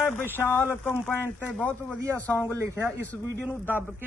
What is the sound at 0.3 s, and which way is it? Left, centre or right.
Speech, left.